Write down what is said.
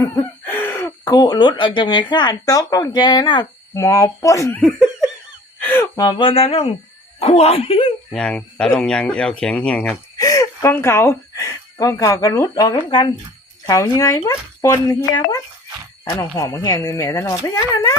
คุหลุดออกจากไม้คานตกลงแกหน้าหมอป่น หมอป่นตาน้องควง ยางสาวน้องยางเอวแข็งแห้งครับ กองเขา กองเขาก็หลุดออกนำกัน เขาเหนื่อยบัด ป่นเหี่ยบัด สาวน้องหอมแห้งหนึ่งแม่สาวน้องไปยังนะ